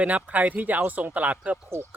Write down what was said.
นะครับใครที่จะเอาส่งตลาดเพื่อผูก